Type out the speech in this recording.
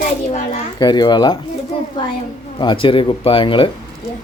കരിവള, ആ ചെറിയ കുപ്പായങ്ങൾ.